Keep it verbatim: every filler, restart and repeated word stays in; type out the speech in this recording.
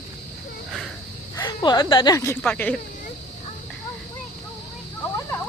Wa anda na gipakita.